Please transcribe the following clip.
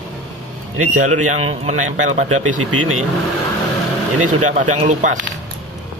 Ini jalur yang menempel pada PCB ini sudah pada ngelupas.